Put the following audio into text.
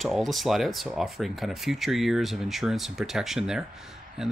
To all the slideouts, so offering kind of future years of insurance and protection there. And